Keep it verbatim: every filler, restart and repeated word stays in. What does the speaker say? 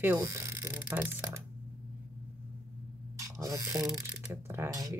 Feltro, eu vou passar cola quente aqui atrás.